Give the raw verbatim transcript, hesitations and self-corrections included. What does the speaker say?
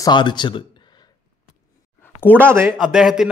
സാധിച്ചത്. കൂടാതെ അദ്ദേഹത്തിന്